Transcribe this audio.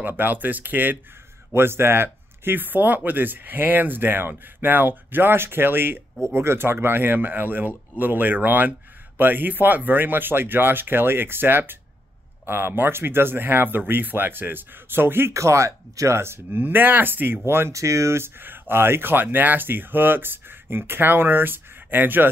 About this kid was that he fought with his hands down. Now, Josh Kelly, we're going to talk about him a little later on, but he fought very much like Josh Kelly, except Marksby doesn't have the reflexes. So he caught just nasty 1-2s. He caught nasty hooks and counters and just